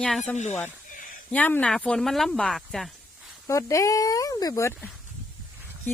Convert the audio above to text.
ย่างสำรวจ ย่ำหนาฝนมันลำบากจ้ะ รถแดงไปเบิด